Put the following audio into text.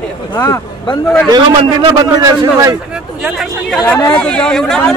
हाँ, बंद हो गया। देखो, मंदिर ना बंद हो जाए भाई। जाना है तो जाओ, नहीं तो बंद।